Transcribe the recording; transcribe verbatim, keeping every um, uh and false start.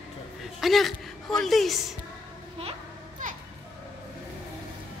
Anak, hold this. Huh? What?